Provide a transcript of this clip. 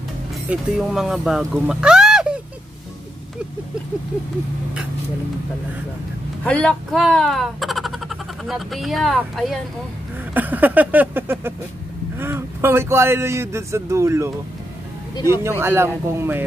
Ito yung mga bago Ay! Galing talaga. Hala ka! Nabiyak. Ayan, oh. Mami, kuha na yun dun sa dulo. Yun yung alam kong may.